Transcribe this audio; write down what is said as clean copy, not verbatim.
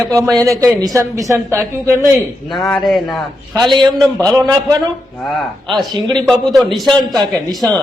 ફેંકવામાં એને કઈ નિશાન બિશાન તાક્યું કે નહીં? ના રે ના. ખાલી એમને એમ ભાલો નાખવાનો? હા. આ શિંગડી બાપુ તો નિશાન તાકે, નિશાન.